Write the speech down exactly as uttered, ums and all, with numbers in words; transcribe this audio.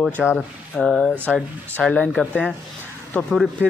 चार side side line करते हैं तो फिर फिर।